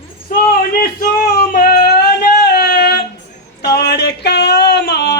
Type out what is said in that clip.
Sony Suman Taraka.